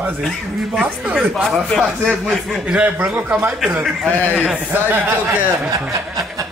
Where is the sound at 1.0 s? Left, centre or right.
Centre.